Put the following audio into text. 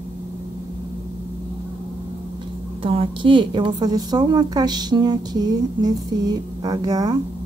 Então, aqui, eu vou fazer só uma caixinha aqui nesse H.